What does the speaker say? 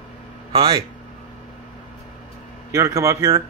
Hi. You want to come up here?